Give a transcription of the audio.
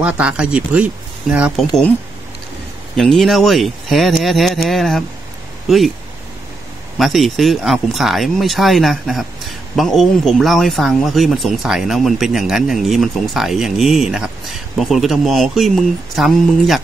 ว่าตาขยิบเฮ้ยนะครับผม อย่างนี้นะเว้ยแท้แท้แท้แท้นะครับ เฮ้ย มาสิซื้อเอาผมขายไม่ใช่นะครับ บางองค์ผมเล่าให้ฟังว่าเฮ้ยมันสงสัยนะมันเป็นอย่างนั้นอย่างนี้มันสงสัยอย่างนี้นะครับ บางคนก็จะมองว่าเฮ้ยมึงทำมึงอยาก